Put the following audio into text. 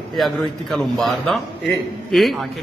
E Agroittica Lombarda e anche.